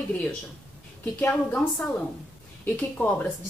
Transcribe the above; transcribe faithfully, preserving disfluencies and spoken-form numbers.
Igreja que quer alugar um salão e que cobra de